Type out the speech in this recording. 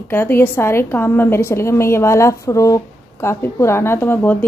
करा। तो ये सारे काम में मेरे चले गए। मैं ये वाला फ्रॉक काफ़ी पुराना, तो मैं बहुत दिन।